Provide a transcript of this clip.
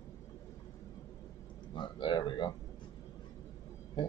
All right, there we go. Okay.